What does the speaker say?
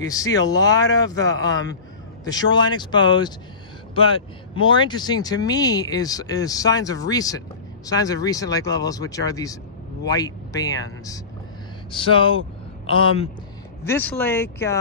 You see a lot of the shoreline exposed, but more interesting to me is signs of recent lake levels, which are these white bands. So this lake,